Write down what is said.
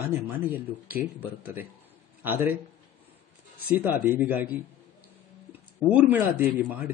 ಮನೆ ಮನೆಯಲ್ಲೂ ಕೇಳಿ ಬರುತ್ತದೆ. ಆದರೆ ಸೀತಾದೇವಿಗಾಗಿ ಊರ್ಮಿಳಾದೇವಿ ಮಾಡಿದ.